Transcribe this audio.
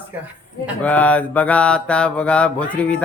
बस बघा, आता बघा भोसरी.